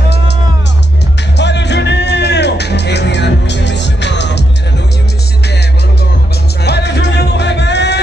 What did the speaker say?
Olha o Juninho! Olha o Juninho do Reverso!